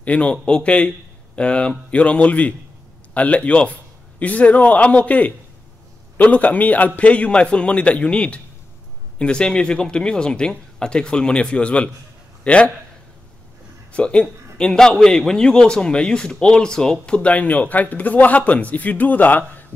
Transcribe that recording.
You know, okay, you're a Molvi, I'll let you off. You should say, no, I'm okay. Don't look at me, I'll pay you my full money that you need. In the same way, if you come to me for something, I'll take full money of you as well. Yeah? So in that way, when you go somewhere, you should also put that in your character. Because what happens, if you do that,